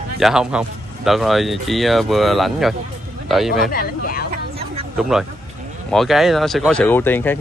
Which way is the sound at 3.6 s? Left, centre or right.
Left.